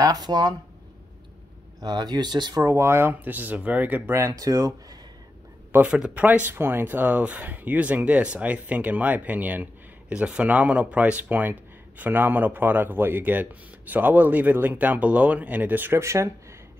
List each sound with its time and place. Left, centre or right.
0.0 s speech: right
1.8 s speech: right
2.6 s speech: right
4.3 s speech: right
5.7 s speech: centre
6.2 s speech: right